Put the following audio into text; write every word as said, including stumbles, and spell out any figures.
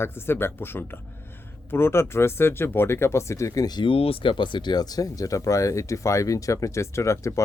থাকতেছে ব্যাক পোর্শনটা। পুরোটা ড্রেসের যে বডি ক্যাপাসিটি, কিন্তু হিউজ ক্যাপাসিটি আছে, যেটা প্রায় eighty five inch আপনি চেস্টে রাখতে পারবেন।